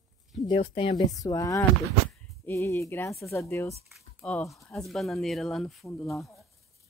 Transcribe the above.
Deus tem abençoado e graças a Deus, ó, as bananeiras lá no fundo lá.